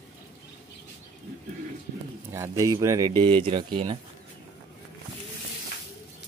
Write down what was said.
ଗାଧେଇକି ପୁରା ରେଡ଼ି ହେଇଯାଇଛି ରଖି ଏଇନା।